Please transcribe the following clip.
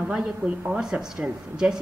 हवा या कोई और सब्सटेंस जैसे।